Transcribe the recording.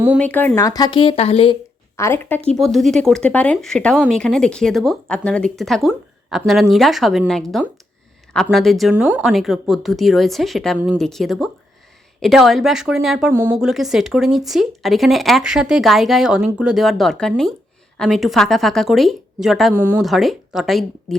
Momo maker না থাকে তাহলে আরেকটা কী পদ্ধতিতে করতে পারেন সেটাও আমি এখানে দেখিয়ে দেবো, আপনারা দেখতে থাকুন, আপনারা নিরাশ হবেন না একদম। আপনাদের জন্য অনেক পদ্ধতি রয়েছে, সেটা আমি দেখিয়ে দেবো। এটা অয়েল ব্রাশ করে নেওয়ার পর মোমোগুলোকে সেট করে নিচ্ছি। আর এখানে একসাথে গায়ে গায়ে অনেকগুলো দেওয়ার দরকার নেই, আমি একটু ফাঁকা ফাঁকা করেই যটা মোমো ধরে তটাই।